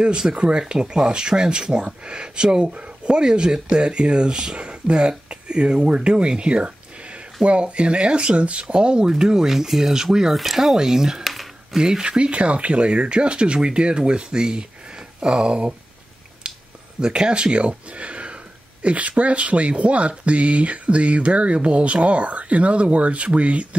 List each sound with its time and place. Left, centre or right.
0.3 s speech: right
3.8 s speech: right
4.6 s speech: right
9.2 s speech: right
9.7 s speech: centre
10.8 s speech: centre
12.3 s speech: right
17.0 s speech: right